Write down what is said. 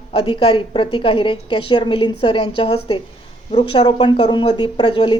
अधिकारी प्रतीक Ahire, cashier Milind sir यांच्या हस्ते वृक्षारोपण करून व दीप प्रज्वलित.